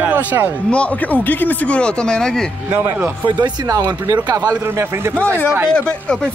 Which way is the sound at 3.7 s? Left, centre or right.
Right.